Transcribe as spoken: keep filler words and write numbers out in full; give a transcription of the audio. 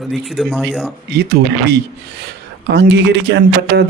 അപ്രതീക്ഷിതമായ ഈ തോൽവി അംഗീകരിക്കാൻ പറ്റാതെ.